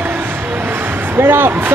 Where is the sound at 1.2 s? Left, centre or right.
Right.